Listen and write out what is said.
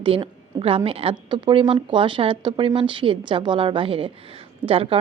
দিন গ্রামে এত পরিমাণ কুয়াশা, এত পরিমাণ শীত যা বলার বাহিরে, যার কারণে।